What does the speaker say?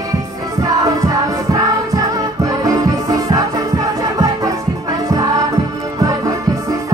Visi straučam, straučam, voi visi saucam, saucam, vai pats grib pačāmi, voi visi.